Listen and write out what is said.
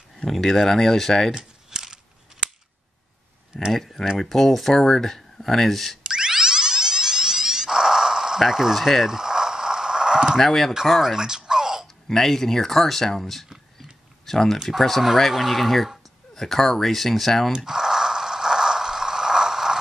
We can do that on the other side. All right, and then we pull forward on his back of his head. Now we have a car, and now you can hear car sounds. So if you press on the right one, you can hear a car racing sound.